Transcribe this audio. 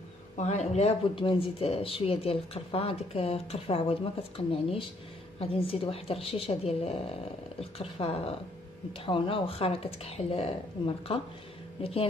ولا بد ما نزيد شوية ديال القرفه، ديك القرفه عواد ما كتقنعنيش، غادي نزيد واحد الرشيشه ديال القرفه مطحونه، واخا راه كتكحل المرقه، ولكن.